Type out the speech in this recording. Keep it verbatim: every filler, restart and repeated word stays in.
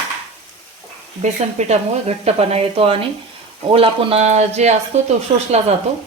बेसन पिठामुळे घट्टपणा येतो आणि ओला पुन्हा जे असतो तो शोषला जातो.